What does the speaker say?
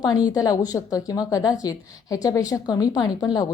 पाणी इथं लागू शकतं किंवा कदाचित ह्याच्यापेक्षा कमी पाणी पण लागू.